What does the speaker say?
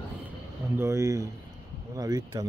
Cuando hay una vista.